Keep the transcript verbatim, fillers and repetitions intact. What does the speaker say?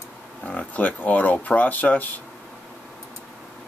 I'm going to click Auto Process.